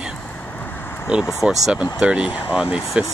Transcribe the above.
A little before 7:30 on the 5th